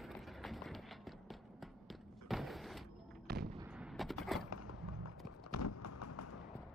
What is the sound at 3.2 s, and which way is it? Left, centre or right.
Artillery fire, right.